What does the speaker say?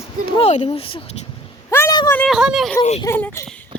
Пройдемо, що хочу. Галя, галя, галя, галя.